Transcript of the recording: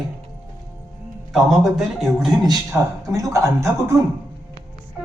कामाबद्दल एवढी निष्ठा तुम्ही लोक आणता कुठून?